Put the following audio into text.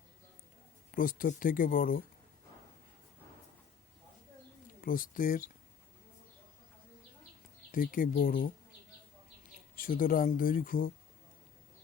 প্রস্থের থেকে বড়, প্রস্থের থেকে বড়, সুতরাং দৈর্ঘ্য।